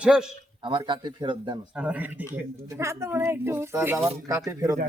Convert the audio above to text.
শেষ। আমার কাঠি ফেরত দেন ওস্তাদ, আমার কাঠি ফেরত।